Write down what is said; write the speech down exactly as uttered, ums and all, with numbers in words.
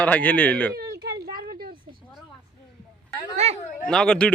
ওরা গেলে হইলো না, ওকে দুই।